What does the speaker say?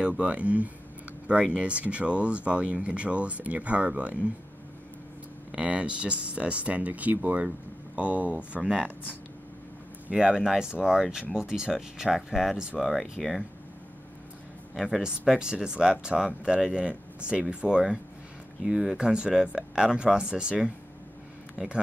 Button, brightness controls, volume controls, and your power button. And it's just a standard keyboard all from that. You have a nice large multi-touch trackpad as well right here. And for the specs of this laptop that I didn't say before, it comes with an Atom processor. It